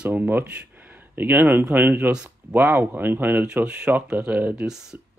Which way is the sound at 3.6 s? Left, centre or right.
Centre.